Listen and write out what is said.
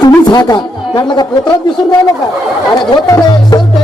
तुम्हीच हा का? म्हटलं का पोत्रात दिसून राहिलो का? अरे धोतर आहे, शर्ट आहे.